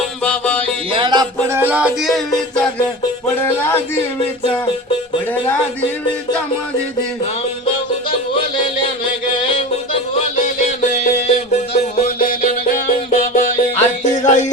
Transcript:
अंबाबाई. येडा पडला देवीचा ग, पडला देवीचा, पडला देवीचा माझे देवी. अंबा उदा बोलल्यान ग, उदा बोलल्यान, उदा बोलल्यान ग अंबाबाई. आरती गाई.